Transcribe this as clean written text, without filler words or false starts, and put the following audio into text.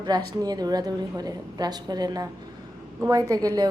Brush নিয়ে দৌড়াদৌড়ি করে, ব্রাশ করে না। ঘুমাইতে গেলেও।